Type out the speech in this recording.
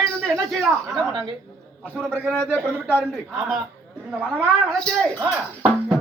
என்ன செய்யலாம்? என்ன பண்ணாங்க? அசுரன் பிறகு பிறந்து விட்டார் என்று. ஆமா. இந்த வனமான வனத்திலே.